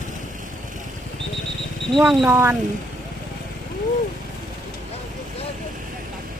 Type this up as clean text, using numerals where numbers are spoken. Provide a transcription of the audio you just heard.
ง่วงนอน